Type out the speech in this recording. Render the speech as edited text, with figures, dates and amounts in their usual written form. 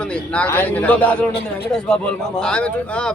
ఉంది నాగ చైతన్య ఇంకో బ్యాక్గ్రౌండ్ ఉంది వెంకటేష్ బాబు వాళ్ళ మామ. ఆమె.